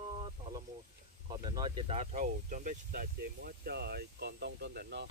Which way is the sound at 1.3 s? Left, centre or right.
Centre.